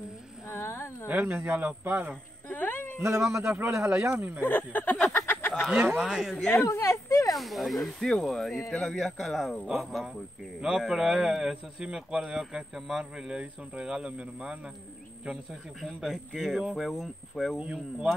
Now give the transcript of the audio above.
Ah, no. Él me hacía los palos. No le va a mandar flores a la Yami, me decía. Ah, vaya, bien. Es un Steven, vos. Ahí sí, vos, ahí te la habías calado, vos, va, porque No, pero eso sí me acuerdo yo que este Manry le hizo un regalo a mi hermana. Yo no sé si fue un vestido. Es que fue un.